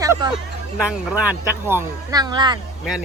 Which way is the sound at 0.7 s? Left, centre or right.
Centre.